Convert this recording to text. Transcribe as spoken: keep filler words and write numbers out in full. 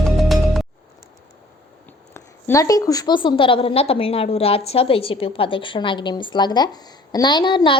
ನಟಿ ಖುಷ್ಬು ಸುಂದರ್ ಅವರನ್ನು ತಮಿಳುನಾಡು ರಾಜ್ಯ ಬಿಜೆಪಿ ಉಪಾಧ್ಯಕ್ಷರನ್ನಾಗಿ ನೇಮಿಸಲಾಗಿದೆ. ನಯನಾರ್.